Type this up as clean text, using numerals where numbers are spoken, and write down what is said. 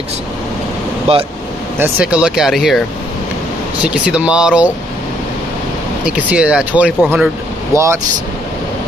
But let's take a look at it here. So you can see the model. You can see it at 2400 watts.